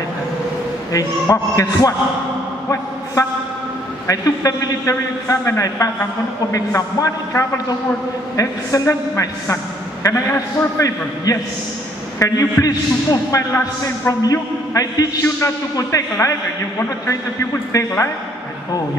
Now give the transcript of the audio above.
Hey, Pop, guess what? What, son? I took the military exam and I passed. I'm gonna go make some money, travel the world. Excellent, my son. Can I ask for a favor? Yes. Can you please remove my last name from you? I teach you not to go take life, and you're gonna train the people to take life? Oh,